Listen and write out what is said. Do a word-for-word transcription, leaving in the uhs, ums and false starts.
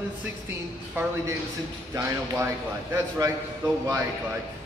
sixteen Harley-Davidson Dyna Wide Glide. That's right, the Wide Glide.